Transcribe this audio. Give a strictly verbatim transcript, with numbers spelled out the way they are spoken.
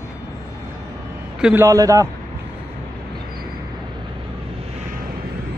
ขึ้นไปรอเลยดาว